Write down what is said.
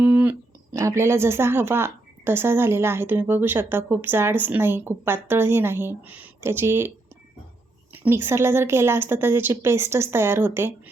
आपल्याला जसा हवा तसा झालेला आहे. तुम्ही बघू शकता, खूप जाड नाही, खूप पातळही नाही. त्याची मिक्सरला जर केला असता तर त्याची पेस्टच तयार होते.